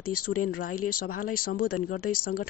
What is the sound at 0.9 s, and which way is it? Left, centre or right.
Speech, left.